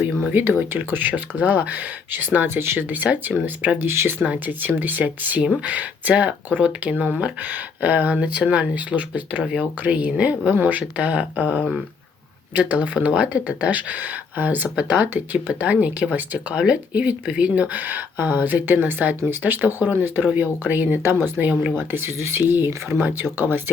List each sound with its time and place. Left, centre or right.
0.7 s speech: right
2.9 s speech: right
4.2 s speech: right